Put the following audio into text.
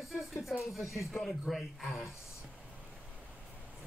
Sister tells her she's got a great ass.